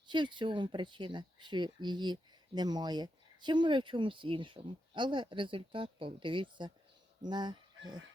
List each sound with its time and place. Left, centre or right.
0.1 s speech: centre